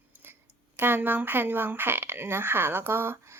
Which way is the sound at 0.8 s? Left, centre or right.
Right.